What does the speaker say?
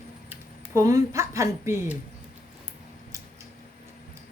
ผมพระพันปี